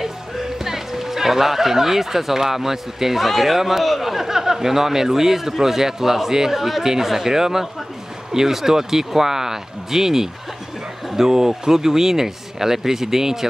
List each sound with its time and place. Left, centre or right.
0.0 s speech: centre